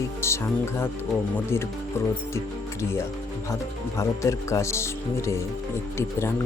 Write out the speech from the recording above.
সংঘাত ও মোদির প্রতিক্রিয়া। ভারতের কাশ্মীরে একটি প্রাণ।